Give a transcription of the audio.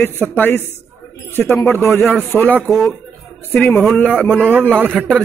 27 सितंबर 2016 को श्री मनोहर लाल खट्टर।